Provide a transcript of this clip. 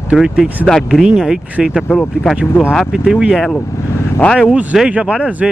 Tem esse da Grin aí, que você entra pelo aplicativo do Rappi, tem o Yellow. Ah, eu usei já várias vezes.